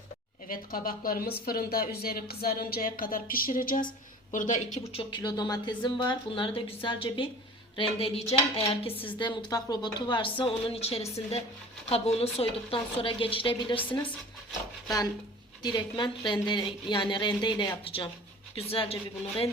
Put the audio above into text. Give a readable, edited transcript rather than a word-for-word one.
Evet, kabaklarımız fırında üzeri kızarıncaya kadar pişireceğiz. Burada 2,5 kilo domatesim var. Bunları da güzelce bir rendeleyeceğim. Eğer ki sizde mutfak robotu varsa onun içerisinde kabuğunu soyduktan sonra geçirebilirsiniz. Ben direktmen rende ile yapacağım. Güzelce bir bunu.